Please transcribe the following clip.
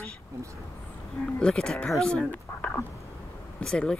Look at that person. I said, look.